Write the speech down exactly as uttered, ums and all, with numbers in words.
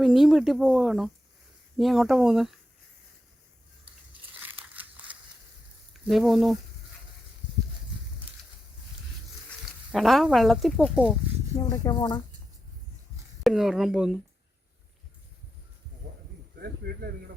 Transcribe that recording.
ഇനിയും വീട്ടിൽ പോവുകയാണോ? നീ എങ്ങോട്ടാ പോകുന്നത്? ഇതേ പോന്നു. എടാ, വെള്ളത്തിൽ പോക്കോ. നീ എവിടേക്കാ പോണേ? ഒരെണ്ണം പോന്നു. ഇത്രയും സ്പീഡിലാണ് നിങ്ങളുടെ.